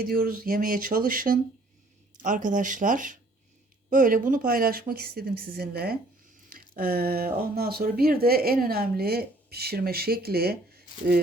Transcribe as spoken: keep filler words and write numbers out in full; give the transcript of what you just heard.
Ediyoruz. Yemeye çalışın arkadaşlar. Böyle bunu paylaşmak istedim sizinle. Ee, ondan sonra bir de en önemli pişirme şekli.